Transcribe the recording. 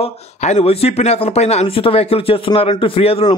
ఆయన వైసీపీ నేతలపైన అనుచిత వ్యాఖ్యలు చేస్తున్నారంటూ ఫిర్యాదులు.